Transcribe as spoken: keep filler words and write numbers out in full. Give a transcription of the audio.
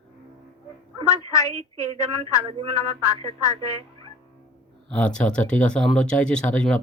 বা চাই সে যেমন সারা জীবন আমার পাশে থাকে। আচ্ছা আচ্ছা, ঠিক আছে, আমরা চাই যে সারা জীবন।